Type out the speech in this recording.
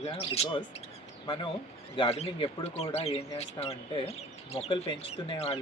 Because మనం gardening ఎప్పుడు కూడా ఏం చేస్తామంటే మొక్కలు పెంచుతునే.